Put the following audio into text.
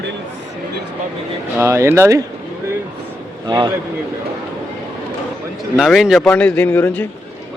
ఏంది అది? నవీన్ చెప్పండి దీని గురించి.